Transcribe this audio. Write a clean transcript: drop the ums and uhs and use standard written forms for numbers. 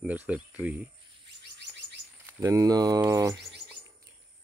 That's the tree. Then.